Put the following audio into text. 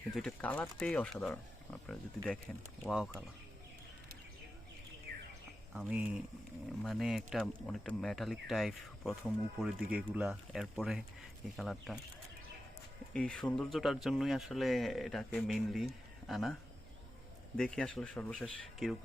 কিন্তু এটা কালারটাই অসাধারণ, আপনারা যদি দেখেন, ওয়াও কালার। আমি মানে একটা অনেকটা মেটালিক টাইপ প্রথম উপরের দিকে এগুলা, এরপরে এই কালারটা, এই সৌন্দর্যটার জন্যই আসলে এটাকে মেইনলি আনা। দেখি আসলে সর্বশেষ কীরকম।